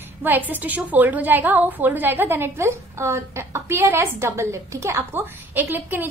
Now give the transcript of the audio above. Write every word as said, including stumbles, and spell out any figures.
वो access tissue fold हो जाएगा और फोल्ड हो जाएगा, then it will appear as double lip, ठीक है। आपको एक लिप के नीचे।